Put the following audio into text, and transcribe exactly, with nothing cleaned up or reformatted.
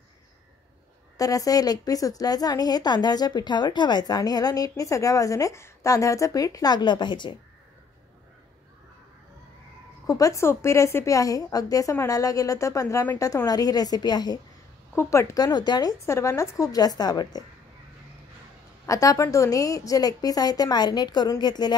तर असं हे लेग पीस उचलायचं आणि हे तांदळाच्या पिठावर ठेवायचं आणि ह्याला नीटनी सगळ्या बाजूने तांदळाचं पीठ लागलं पाहिजे. खूपच सोपी रेसिपी आहे. अगदी असं म्हणायला गेलं तर पंधरा मिनिटात होणारी ही रेसिपी आहे. खूप पटकन होते आणि सर्वांनाच खूप जास्त आवडते. आता आपण दोन्ही जे लेग पीस आहे ते मॅरिनेट करून घेतलेले.